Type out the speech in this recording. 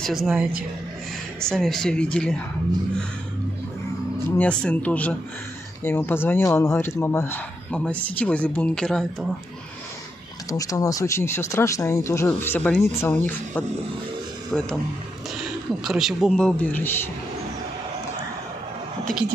Все знаете, сами все видели. У меня сын тоже, я ему позвонила, он говорит: мама, мама, сиди возле бункера этого. Потому что у нас очень все страшно, и они тоже, вся больница у них в этом, ну, короче, в бомбоубежище. Вот такие.